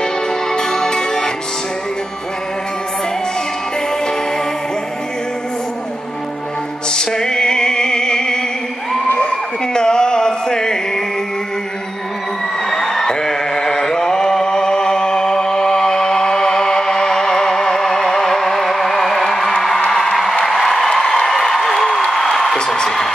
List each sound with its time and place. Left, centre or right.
0.0 s music: centre
6.9 s music: centre
9.8 s music: centre
12.6 s music: centre
13.1 s mantra: centre
19.9 s a sound: centre